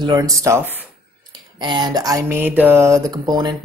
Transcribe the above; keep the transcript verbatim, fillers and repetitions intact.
Learn stuff. And I made uh, the component.